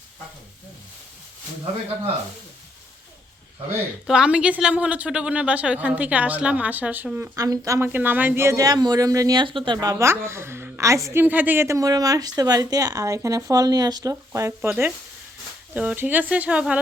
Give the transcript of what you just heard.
তুমি খাবে কাঁঠাল? খাবে? তো আমি গেছিলাম হলো ছোট বোনের বাসা, ওইখান থেকে আসলাম। আসার সময় আমি আমাকে নামাই দিয়ে যায়, মরমরে নিয়ে আসলো তার বাবা। আইসক্রিম খাইতে খাইতে মরম আসছে বাড়িতে, আর এখানে ফল নিয়ে আসলো কয়েক পদে। তো ঠিক আছে, সবাই ভালো।